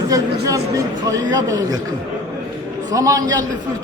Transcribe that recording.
Yüze yüzen bir kayıya benzedim. Zaman geldi.